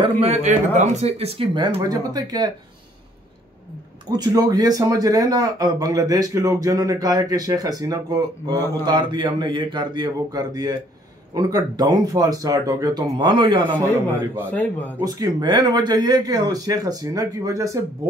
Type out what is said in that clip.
मैं एकदम से इसकी मेन वजह पता है क्या है? कुछ लोग ये समझ रहे हैं ना, बांग्लादेश के लोग जिन्होंने कहा है कि शेख हसीना को उतार दिया हमने, ये कर दिया, वो कर दिया, उनका डाउनफॉल स्टार्ट हो गया। तो मानो या ना मानो मेरी बात, सही बात। उसकी मेन वजह ये कि शेख हसीना की वजह से।